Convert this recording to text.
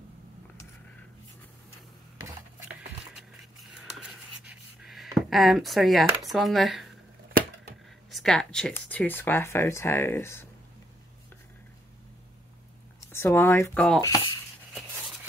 So yeah, so on the sketch it's two square photos. So I've got